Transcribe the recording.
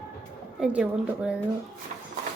এই যে বন্ধ করে দেবো।